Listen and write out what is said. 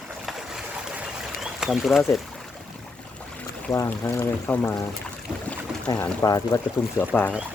ทำธุระเสร็จ ว่างครั้งเลยเข้ามา ให้อาหารปลาที่วัดกระทุ่มเสือปลาครับ